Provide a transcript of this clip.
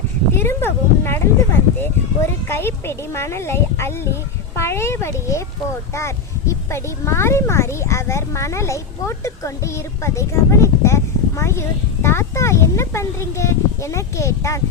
திரும்பவும் நடந்து வந்து ஒரு கைப்பிடி மணலை அள்ளி பழையபடியே போட்டார். இப்படி மாறி மாறி அவர் மணலை போட்டுக்கொண்டு இருப்பதை கவனித்த மயூர், தாத்தா என்ன பண்றீங்க என கேட்டான்.